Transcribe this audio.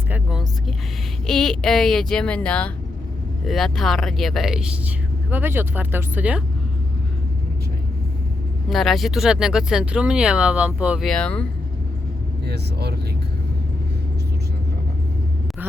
Gąski. I jedziemy na latarnię wejść. Chyba będzie otwarta już, co nie? Na razie tu żadnego centrum nie ma, wam powiem. Jest orlik. Sztuczna trawa.